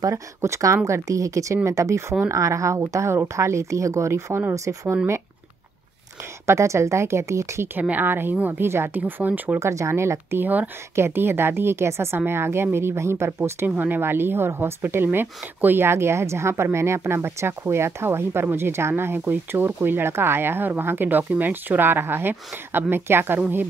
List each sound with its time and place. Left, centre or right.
0.0 s speech: right
6.4 s a woman's voice: right
9.6 s a woman's voice: right
13.7 s a woman's voice: right